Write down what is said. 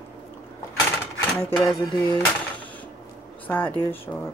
Make it as a dish, side dish, or